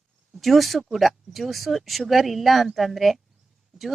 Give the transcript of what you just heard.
Juice ಕೂಡ, juice sugar ಇಲ್ಲ ಅಂತಂದರೆ.